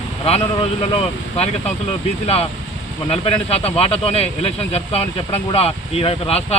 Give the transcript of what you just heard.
రానున్న రోజులలో స్థానిక సంస్థలు బీసీల 42% వాటాతోనే ఎలక్షన్ జరుపుతామని చెప్పడం కూడా ఈ యొక్క రాష్ట్ర.